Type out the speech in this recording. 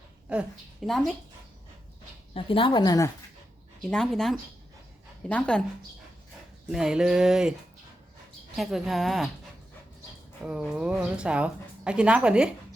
เออกินน้ำดิ อ่ะกินน้ำก่อนนะกินน้ำกินน้ำ กินน้ำกัน เหนื่อยเลย แค่เลยค่ะ โอ้ลูกสาวเอากินน้ำก่อนดิ